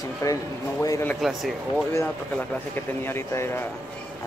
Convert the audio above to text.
Siempre no voy a ir a la clase hoy, ¿verdad? Porque la clase que tenía ahorita era